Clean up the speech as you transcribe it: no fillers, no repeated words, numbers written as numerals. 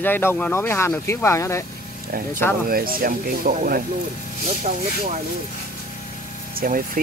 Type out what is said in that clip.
Dây đồng là nó mới hàn được thiếc vào nhá đấy. Đây, cho mọi người xem cái gỗ này. Lớp trong lớp ngoài luôn. Xem cái.